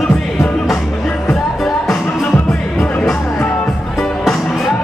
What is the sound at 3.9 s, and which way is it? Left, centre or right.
Music, centre.